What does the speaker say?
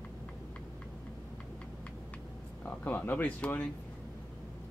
Oh, come on, nobody's joining.